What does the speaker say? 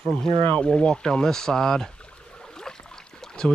From here out, we'll walk down this side until we